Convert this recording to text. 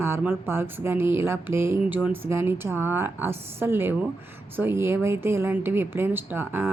Normal parks కానీ ఇలా playing Jones కానీ అస్సలు లేవు. సో ఏవైతే ఇలాంటివి ఎప్పుడైనా.